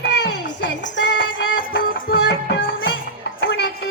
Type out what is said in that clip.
செண்பக பூ போட்டுமே உனக்கு.